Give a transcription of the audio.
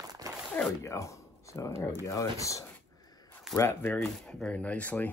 There we go. So there we go. That's wrapped very, very nicely.